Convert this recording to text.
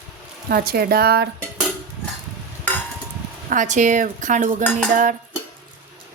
આ છે દાળ, આ છે ખાંડ વગરની દાળ.